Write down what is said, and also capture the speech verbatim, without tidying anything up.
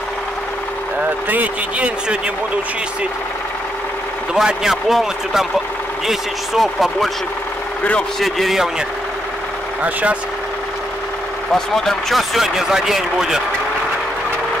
Третий день сегодня буду чистить. Два дня полностью, там десять часов побольше греб все деревни. А сейчас посмотрим, что сегодня за день будет.